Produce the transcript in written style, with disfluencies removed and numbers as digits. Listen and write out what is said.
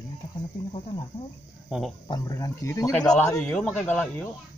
Eta kana pindah kota nah. Oh, Pan berenang kitu. Make galah ieu, make galah ieu.